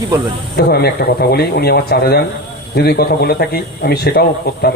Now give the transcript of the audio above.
কি বলবেন? দেখুন, আমি একটা কথা বলি, উনি আমার চাচা যান, যদি কথা বলে থাকি আমি সেটাও প্রত্যাহার।